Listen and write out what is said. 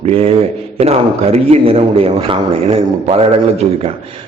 அப்படியே, ஏன்னா அவன் கரிய நிறமுடையவன் ராவணன். ஏன்னா பல இடங்களில் சொல்லியிருக்கான்.